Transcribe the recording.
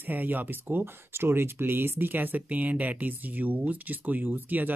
है, या आप इसको स्टोरेज प्लेस भी कह सकते हैं, that is used, जिसको यूज किया जाता।